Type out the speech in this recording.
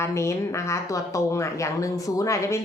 เน้นนะคะ ตัวตรงอ่ะอย่าง10อาจจะเป็น